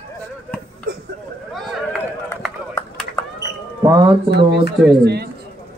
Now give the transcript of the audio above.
5-9 change.